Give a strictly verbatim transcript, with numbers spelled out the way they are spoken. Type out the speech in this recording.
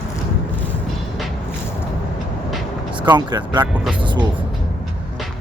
Jest konkret, brak po prostu słów.